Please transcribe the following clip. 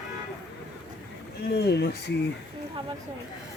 মৌমাছি। খাবার।